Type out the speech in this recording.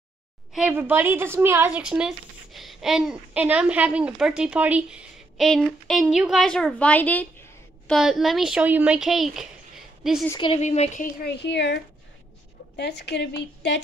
Hey everybody, this is me, Isaac Smith, and I'm having a birthday party, and you guys are invited, but let me show you my cake. This is gonna be my cake right here. That's